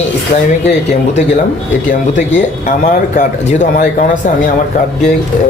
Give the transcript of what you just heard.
ইসলামী ব্যাংকের এটিএম বুথে গেলাম। এটিএম বুথে গিয়ে আমার কার্ড, যেহেতু আমার অ্যাকাউন্ট আছে, আমি আমার কার্ড দিয়ে।